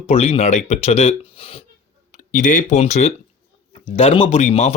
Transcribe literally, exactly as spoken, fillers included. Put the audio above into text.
பலி நடைபெற்றது. இதேபோன்று தருமபுரி மாவட்டம்.